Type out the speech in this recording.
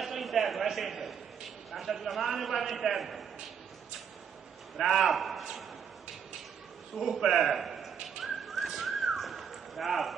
Verso l'interno, sempre. Lancia giù la mano e guarda l'interno. Bravo. Super. Bravo.